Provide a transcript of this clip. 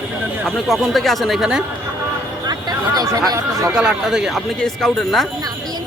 আপনি কখন থেকে আছেন এখানে? সকাল 8টা থেকে। আপনি কি স্কাউটের না? না।